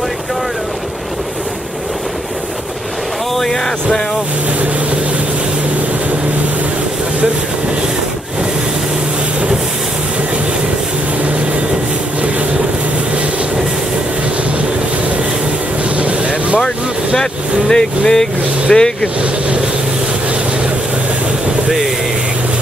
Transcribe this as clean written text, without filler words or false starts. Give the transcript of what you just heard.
Lake Garda. Hauling ass now. And Martin Snet Nig Nig Zig Zig.